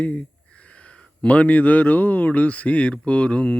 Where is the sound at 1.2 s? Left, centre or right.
Left.